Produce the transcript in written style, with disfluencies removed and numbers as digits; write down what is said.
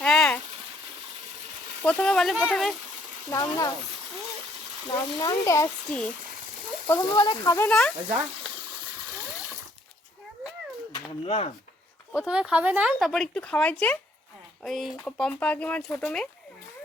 হ্যাঁ, প্রথমে বলে, প্রথমে নাম নাম নাম নাম টেস্টি। প্রথমে বলে খাবে না, প্রথমে খাবে না, তারপর একটু খাওয়াইছে ওই পম্পা কাকিমার ছোট মেয়ে।